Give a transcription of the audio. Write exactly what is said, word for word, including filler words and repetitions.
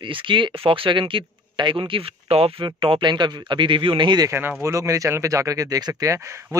इसकी फॉक्सवैगन की टाइगुन की top top line का अभी रिव्यू नहीं देखा है ना, वो लोग मेरे चैनल पे जा करके देख सकते हैं। वो।